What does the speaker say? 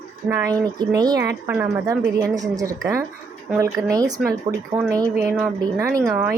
நான் இன்றைக்கி நெய் ஆட் பண்ணாமல் தான் பிரியாணி செஞ்சுருக்கேன். உங்களுக்கு நெய் ஸ்மெல் பிடிக்கும், நெய் வேணும் அப்படின்னா நீங்கள் ஆயில்.